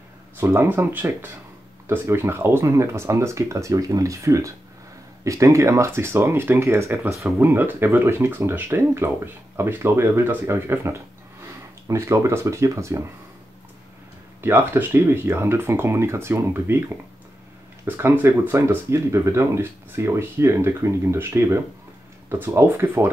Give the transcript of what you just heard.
So langsam checkt, dass ihr euch nach außen hin etwas anders gebt, als ihr euch innerlich fühlt. Ich denke, er macht sich Sorgen, ich denke, er ist etwas verwundert. Er wird euch nichts unterstellen, glaube ich. Aber ich glaube, er will, dass ihr euch öffnet. Und ich glaube, das wird hier passieren. Die Acht der Stäbe hier handelt von Kommunikation und Bewegung. Es kann sehr gut sein, dass ihr, liebe Widder, und ich sehe euch hier in der Königin der Stäbe, dazu aufgefordert